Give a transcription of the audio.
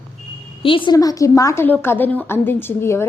ఈ సినిమాకి మాటలు, కథను అందించింది ఎవరో?